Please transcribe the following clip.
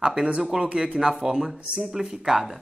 Apenas eu coloquei aqui na forma simplificada.